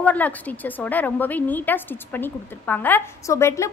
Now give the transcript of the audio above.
Overlock ஸ்டிச்சஸோட ரொம்பவே நீட்டாக stitch பண்ணி கொடுத்துருப்பாங்க. ஸோ பெட்டில்.